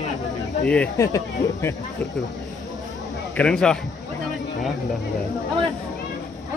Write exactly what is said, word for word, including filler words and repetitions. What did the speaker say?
ए खेरेङ छ। ल ल।